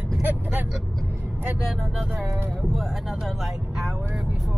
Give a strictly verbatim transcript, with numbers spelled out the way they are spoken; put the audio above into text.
And then, and then another what another like hour before.